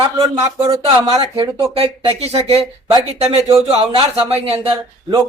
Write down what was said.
Loan માફ કરો તો અમારા ખેડૂતો કંઈક ટકી શકે. બાકી તમે જોજો, આવનાર સમયની અંદર લોકો.